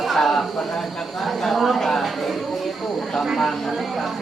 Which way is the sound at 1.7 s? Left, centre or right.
Centre.